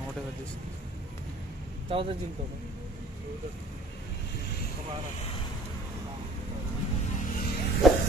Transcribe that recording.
Whatever this. 14 जिंकतो.